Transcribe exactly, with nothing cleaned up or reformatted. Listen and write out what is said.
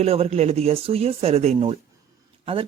அவர்கள் எழுதிய சுயசரிதை நூல். அதற்கு.